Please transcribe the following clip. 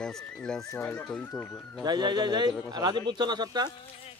Lens তো ই করবো। যাই যাই যাই যাই, রাজীব বুঝছো না শটটা?